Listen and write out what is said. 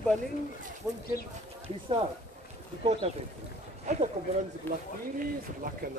Paling mungkin besar di kota Petra. Ada kuburan sebelah kiri, sebelah kanan.